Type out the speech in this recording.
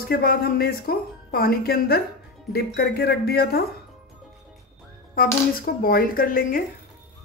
उसके बाद हमने इसको पानी के अंदर डिप करके रख दिया था। अब हम इसको बॉईल कर लेंगे।